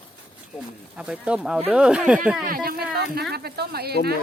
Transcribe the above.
เอาไปต้มเอาเด้อ ยังไม่ต้มนะคะ ไปต้มมาเองนะ